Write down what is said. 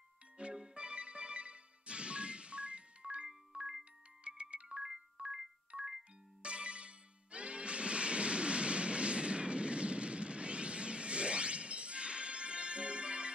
(no speech)